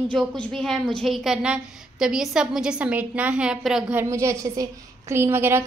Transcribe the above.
जो कुछ भी है मुझे ही करना है। तो अब ये सब मुझे समेटना है, पूरा घर मुझे अच्छे से क्लीन वगैरह।